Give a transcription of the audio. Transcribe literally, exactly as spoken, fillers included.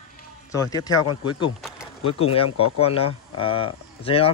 Rồi tiếp theo con cuối cùng. Cuối cùng em có con uh,